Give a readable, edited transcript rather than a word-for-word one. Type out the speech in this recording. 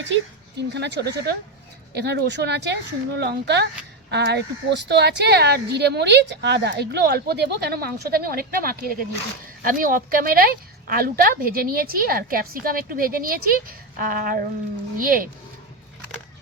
তিনখানা ছোট ছোট, এখানে রসুন আছে, শুকনো লঙ্কা, আর একটু পোস্ত আছে, আর জিরে মরিচ, আদা। এগুলো অল্প দেবো, কেন মাংসটা আমি অনেকটা মাখিয়ে রেখে দিয়েছি। আমি অফ ক্যামেরায় আলুটা ভেজে নিয়েছি, আর ক্যাপসিকাম একটু ভেজে নিয়েছি, আর ইয়ে।